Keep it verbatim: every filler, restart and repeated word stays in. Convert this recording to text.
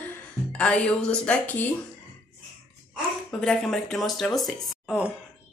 Aí eu uso esse daqui. Vou virar a câmera aqui pra mostrar pra vocês. Ó.